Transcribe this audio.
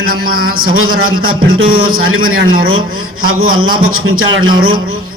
ನಮ್ಮ ಸಹೋದರ ಅಂತ ಪಿಂಟು ಸಾಲಿಮನಿ ಅಣ್ಣವರು ಹಾಗೂ ಅಲ್ಲಾಬಕ್ಷ್ ಕುಂಚಾಳ್ ಅಣ್ಣವರು.